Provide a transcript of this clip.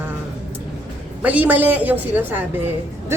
Mali-mali yung sinasabi.